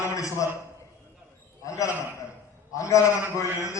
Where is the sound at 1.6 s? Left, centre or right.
Left.